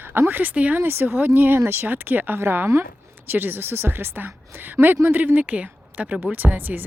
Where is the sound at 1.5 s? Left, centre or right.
Right.